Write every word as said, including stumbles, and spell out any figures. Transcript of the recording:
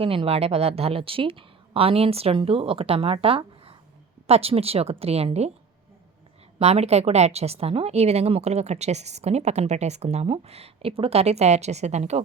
నేను వాడే పదార్థాలు వచ్చి ఆనియన్స్ రెండు, ఒక టమాటా, పచ్చిమిర్చి ఒక త్రీ అండి. మామిడికాయ కూడా యాడ్ చేస్తాను. ఈ విధంగా ముక్కలుగా కట్ చేసేసుకుని పక్కన పెట్టేసుకుందాము. ఇప్పుడు కర్రీ తయారు చేసేదానికి.